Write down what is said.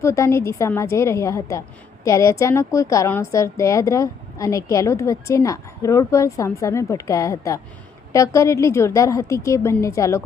પોતાની દિશામાં જઈ રહ્યા હતા, ત્યારે અચાનક કોઈ કારણોસર દયાદરા અને કેલોદ વચ્ચેના રોડ પર સામસામે ભટકાયા હતા. ટક્કર એટલી જોરદાર હતી કે બંને ચાલકો.